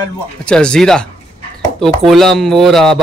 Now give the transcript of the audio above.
अच्छा जीरा, तो कोलम वो रहा।